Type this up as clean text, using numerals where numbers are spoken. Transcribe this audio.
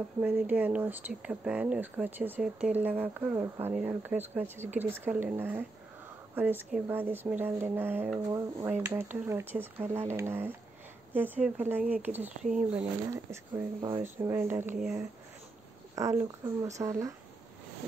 मैंने लिया non stick का पैन, उसको अच्छे से तेल लगाकर और पानी डालकर इसको अच्छे से ग्रीस कर लेना है। और इसके बाद इसमें डाल देना है वो वही बैटर और अच्छे से फैला लेना है। जैसे भी फैलाएंगे क्रिस्पी ही बनेगा। इसको एक बार इसमें मैंने डाल लिया है आलू का मसाला।